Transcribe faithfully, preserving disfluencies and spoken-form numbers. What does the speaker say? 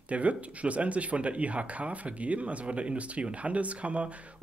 Der wird schlussendlich von der I H K vergeben, also von der Industrie- und Handelskammer.